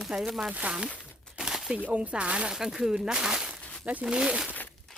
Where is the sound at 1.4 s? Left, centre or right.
Right.